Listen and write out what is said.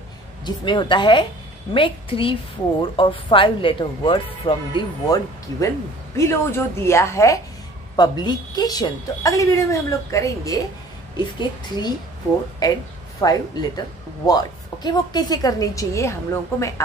जिसमें होता है make 3, 4 और 5 letter words from the word given below, जो दिया है पब्लिकेशन। तो अगली वीडियो में हम लोग करेंगे इसके 3, 4 and 5 letter words. Okay, वो कैसे करनी चाहिए हम लोगों को मैं।